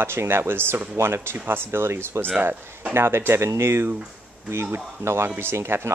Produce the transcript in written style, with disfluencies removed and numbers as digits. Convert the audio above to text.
Watching that was sort of one of two possibilities, was that now that Devon knew, we would no longer be seeing Captain